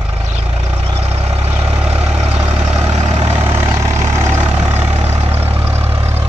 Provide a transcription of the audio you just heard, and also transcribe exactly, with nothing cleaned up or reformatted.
(no speech)